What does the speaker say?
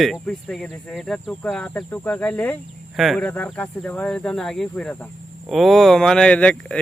Office থেকে দিছে। এটা টুকা হাতের টুকা গাইলে হ্যাঁ। ফুইরা তার কাছে দেওয়ার জন্য আগেই ফুইরা দা। ও মানে দেখ।